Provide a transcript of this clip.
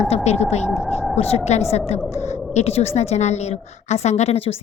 పెరిగిపోయింది. ఉరుసుట్ల నిశ్శబ్దం. ఎటు చూసినా జనాలు లేరు. ఆ సంఘటన చూసి.